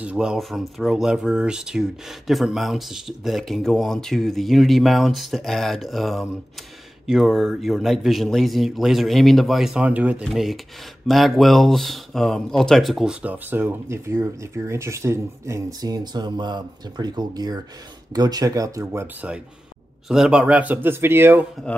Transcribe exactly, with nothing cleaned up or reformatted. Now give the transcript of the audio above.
As well, from throw levers to different mounts that can go onto the Unity mounts to add um, your your night vision laser, laser aiming device onto it. They make magwells, um, all types of cool stuff. So if you're if you're interested in, in seeing some, uh, some pretty cool gear, go check out their website. So that about wraps up this video. Uh,